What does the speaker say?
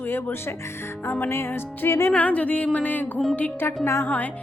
শুয়ে বসে মানে ট্রেনে না যদি মানে ঘুম ঠিকঠাক না হয়।